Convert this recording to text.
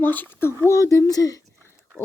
맛있겠다. 와, 냄새.